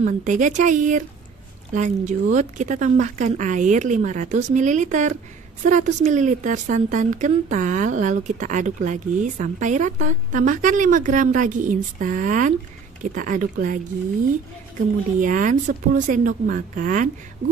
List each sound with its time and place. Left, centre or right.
0.0 s a woman's voice: right
15.1 s a woman's voice: right